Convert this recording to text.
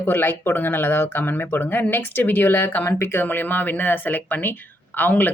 ஒரு லைக் போடுங்க, நல்லதாக கமெண்ட்மே போடுங்க. நெக்ஸ்ட் வீடியோவில் கமெண்ட் பிக்கிறது மூலியமாக வின்னரை செலக்ட் பண்ணி அவங்களுக்கு.